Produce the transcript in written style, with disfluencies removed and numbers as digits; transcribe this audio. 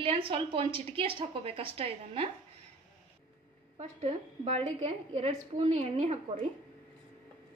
ಇಲ್ಲಿ ಒಂದು ಸ್ವಲ್ಪ ಒಂದು ಚಿಟಿಕೆ ಅಷ್ಟು ಹಾಕ್ಕೋಬೇಕಷ್ಟೇ ಇದನ್ನು. ಫಸ್ಟ್ ಬಾಳಿಗೆ 2 ಸ್ಪೂನ್ ಎಣ್ಣೆ ಹಾಕೋರಿ.